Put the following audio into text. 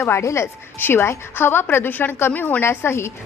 वाढेलच, शिवाय हवा प्रदूषण कमी होण्यासही.